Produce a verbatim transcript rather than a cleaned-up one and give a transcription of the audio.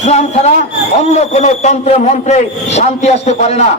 ইসলাম ছাড়া অন্য কোন তন্ত্রে মন্ত্রে শান্তি আসতে পারে না।